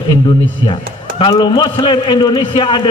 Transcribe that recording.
Indonesia. Kalau Muslim Indonesia ada.